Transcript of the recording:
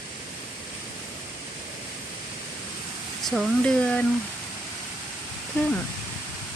2 เดือนครึ่ง